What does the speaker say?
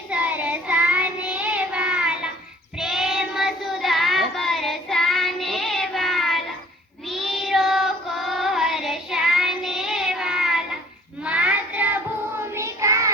सरसाने वाला, प्रेम सुधा बरसाने वाला, वीरों को हर्षाने वाला, मातृभूमि का।